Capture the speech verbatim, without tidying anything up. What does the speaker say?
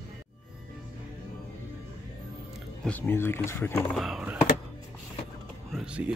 This music is freaking loud. Rosita.